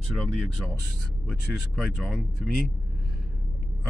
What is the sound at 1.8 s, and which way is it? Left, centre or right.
Speech, centre.